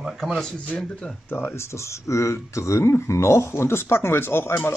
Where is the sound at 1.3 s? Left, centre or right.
Left.